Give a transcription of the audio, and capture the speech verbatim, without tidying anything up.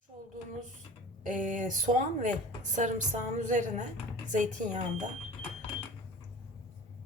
Olduğumuz e, soğan ve sarımsağın üzerine zeytinyağında.